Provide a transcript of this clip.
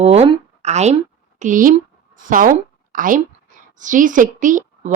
ఓం ఐం క్లీం సౌం ఐం శ్రీశక్తి.